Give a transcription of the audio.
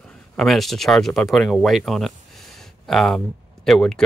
I managed to charge it by putting a weight on it. It would go.